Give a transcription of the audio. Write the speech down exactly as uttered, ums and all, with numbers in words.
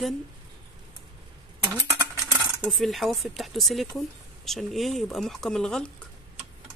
اهو، وفي الحواف بتاعته سيليكون عشان إيه يبقى محكم الغلق.